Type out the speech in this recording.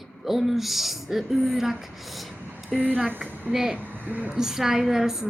Onun Irak ve İsrail arasında.